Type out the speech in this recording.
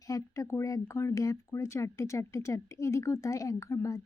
একটা করে এক ঘর গ্যাপ করে চারটে চারটে চারটে, এদিকেও তাই এক ঘর বাদ।